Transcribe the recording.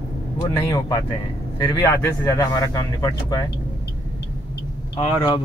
वो नहीं हो पाते हैं। फिर भी आधे से ज़्यादा हमारा काम निपट चुका है और अब।